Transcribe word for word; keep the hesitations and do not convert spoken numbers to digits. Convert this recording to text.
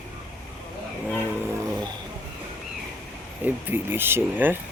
Uh, heavy fishing eh.